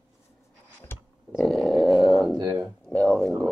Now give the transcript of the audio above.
And Too. Melvin.